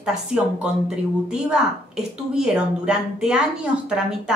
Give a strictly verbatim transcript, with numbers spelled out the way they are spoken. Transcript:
Prestación contributiva estuvieron durante años tramitando.